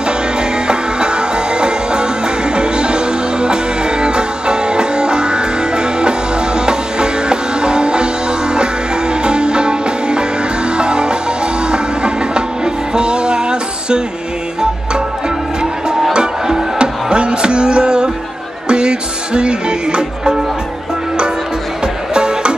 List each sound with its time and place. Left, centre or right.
0.0 s music: right
16.1 s music: right
22.1 s music: right